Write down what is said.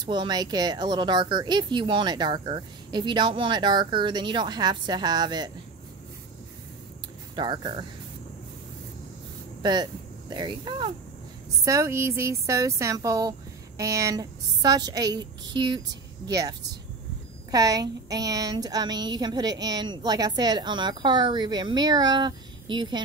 Will make it a little darker if you want it darker. If you don't want it darker, then you don't have to have it darker. But there you go. So easy, so simple, and such a cute gift. Okay, and I mean, you can put it in, like I said, on a car rearview mirror. You can